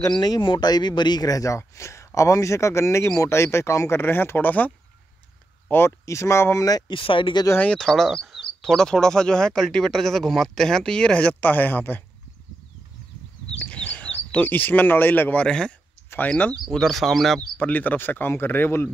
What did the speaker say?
गन्ने की मोटाई भी बारीक रह जा। अब हम इसे का गन्ने की मोटाई पे काम कर रहे हैं थोड़ा सा, और इसमें अब हमने इस साइड के जो है ये थोड़ा थोड़ा सा जो है कल्टीवेटर जैसे घुमाते हैं तो ये रह जाता है यहाँ पे। तो इसमें नड़ाई लगवा रहे हैं फाइनल। उधर सामने आप परली तरफ से काम कर रहे हैं वो।